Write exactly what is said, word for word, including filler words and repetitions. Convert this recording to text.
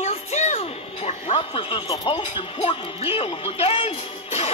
Meals too. But breakfast is the most important meal of the day.